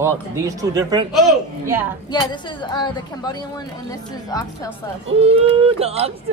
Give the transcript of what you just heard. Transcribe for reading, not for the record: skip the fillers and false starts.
Oh, these two different? Oh! Yeah. Yeah, this is the Cambodian one, and this is oxtail sub. Ooh, the oxtail.